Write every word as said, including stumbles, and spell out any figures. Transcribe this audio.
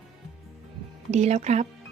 ดีแล้วครับ